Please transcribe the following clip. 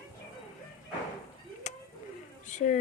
Şöyle.